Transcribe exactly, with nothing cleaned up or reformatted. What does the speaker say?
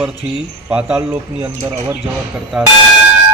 પરથી પાતાળ લોકની અંદર અવર જવર કરતા હતા.